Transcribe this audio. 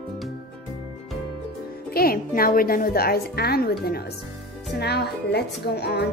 Okay, now we're done with the eyes and with the nose. So now let's go on.